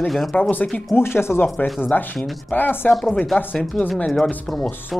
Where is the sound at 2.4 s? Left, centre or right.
Left.